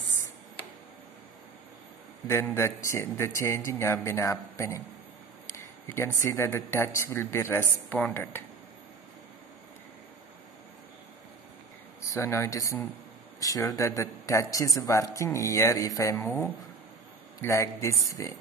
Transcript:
Then the changing have been happening. You can see that the touch will be responded. So now it is sure that the touch is working here if I move like this way.